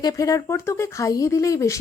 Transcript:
ফেরার পর তোকে খাইয়ে দিলেই বেশি।